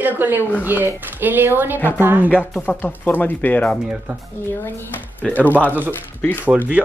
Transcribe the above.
Con le unghie. E leone, papà. È proprio un gatto fatto a forma di pera, Mirta. Leone. È rubato su Piffo il via.